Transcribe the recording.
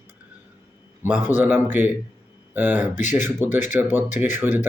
মাহফুজ আনামকে বিশেষ উপদেষ্টার পদ থেকে সরিয়ে।